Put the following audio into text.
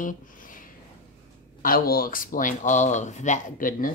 I will explain all of that goodness.